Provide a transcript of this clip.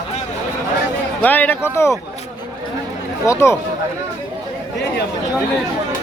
ভাই এটা কত? কত?